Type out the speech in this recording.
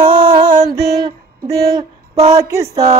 दिल दिल Pakistan.